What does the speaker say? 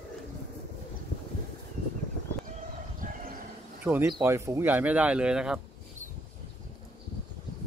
ช่วงนี้ปล่อยฝูงใหญ่ไม่ได้เลยนะครับ